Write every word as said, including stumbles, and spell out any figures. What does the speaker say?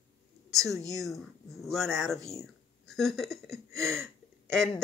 till you run out of you. And